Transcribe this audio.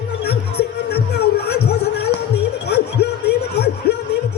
น้ำสิงห์น้ำเก้าล้านโฆษณาเริ่มหนีมาก่อนเริ่มหนีมาก่อนเริ่มหนีมาก่อน